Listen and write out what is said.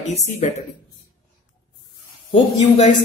DC battery. Hope you guys